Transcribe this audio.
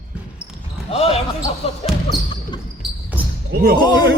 아, 양손 없어. 뭐야?